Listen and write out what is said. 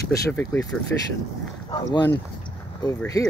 Specifically for fishing. The one over here.